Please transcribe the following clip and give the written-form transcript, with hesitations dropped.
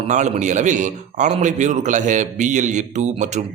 4 மணி அளவில் ஆனைமலை பேரூர் கழக BL 8 மற்றும்